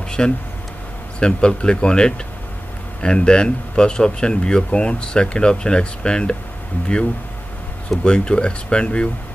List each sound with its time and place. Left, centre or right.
0.2 s speech: centre
8.0 s speech: centre